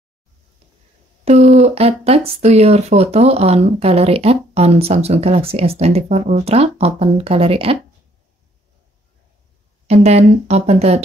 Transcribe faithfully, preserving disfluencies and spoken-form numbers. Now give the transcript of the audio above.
To add text to your photo on Gallery app on Samsung Galaxy S twenty-four Ultra, open Gallery app and then open the